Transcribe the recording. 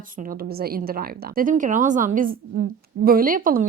Sunuyordu bize InDrive'da. Dedim ki Ramazan, biz böyle yapalım.